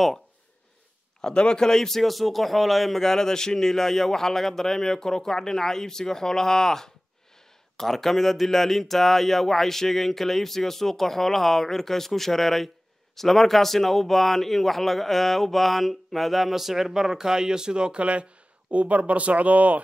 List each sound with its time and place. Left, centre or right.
1.2 s a man's voice: left
1.7 s a man's voice: centre
3.0 s speech: centre; by 19.8 s right